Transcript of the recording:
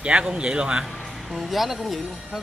Giá cũng vậy luôn hả? Ừ, giá nó cũng vậy luôn.